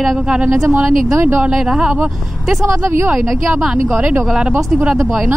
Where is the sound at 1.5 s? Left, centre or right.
Centre.